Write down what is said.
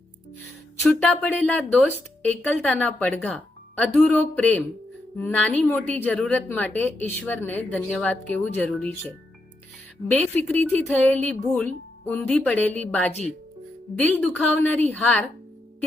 છૂટા પડેલા દોસ્ત, એકલતાના પડઘા, અધૂરો પ્રેમ, નાની મોટી જરૂરત માટે ઈશ્વરને ધન્યવાદ કહેવું જરૂરી છે. બેફિકરીથી થયેલી ભૂલ, ઊંધી પડેલી બાજી, દિલ દુખાવનારી હાર.